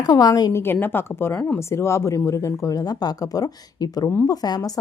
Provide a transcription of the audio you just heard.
வணக்கம். வாங்க, இன்றைக்கி என்ன பார்க்க போகிறோம்னா நம்ம சிறுவாபுரி முருகன் கோவிலை தான் பார்க்க போகிறோம். இப்போ ரொம்ப ஃபேமஸாக.